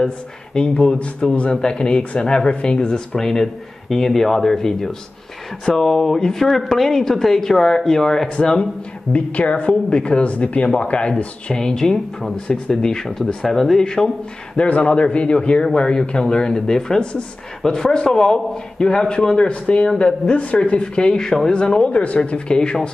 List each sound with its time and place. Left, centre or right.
0.6 s a woman's voice: centre
9.1 s a woman's voice: left
14.6 s a woman's voice: left